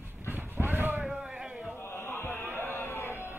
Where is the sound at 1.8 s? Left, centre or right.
Left.